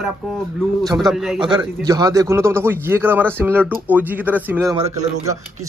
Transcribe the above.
आपको ब्लू अच्छा, मतलब अगर यहाँ देखो ना तो देखो ये कलर हमारा similar to OG की तरह सिमिलर हमारा कलर हो गया।